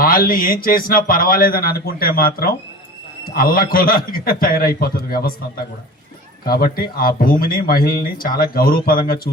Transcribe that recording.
వాళ్ళని ఏం చేసినా పర్వాలేదని అనుకుంటే మాత్రం అల్లకొలంగా తయారైపోతుంది వ్యవస్థ అంతా కూడా. కాబట్టి ఆ భూమిని, మహిళల్ని చాలా గౌరవపదంగా.